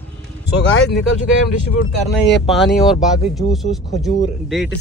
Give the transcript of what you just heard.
So guys निकल चुके हैं हम डिस्ट्रीब्यूट करने ये पानी और बाकी जूस वूस, खजूर, डेट्स।